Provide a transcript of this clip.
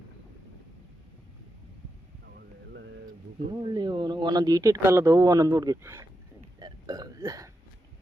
ನೋಡಿ, ಒಂದೊಂದು ಈಟಿಟ್ ಕಲ್ಲದವು, ಒಂದೊಂದು ಹುಡುಗಿ.